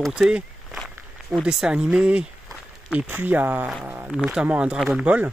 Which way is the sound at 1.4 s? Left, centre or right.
Centre.